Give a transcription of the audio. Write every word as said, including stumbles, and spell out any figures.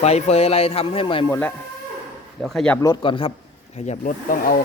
ไฟเฟยอะไรทำให้ใหม่หมดแล้ว เดี๋ยวขยับรถก่อนครับ ขยับรถต้องเอา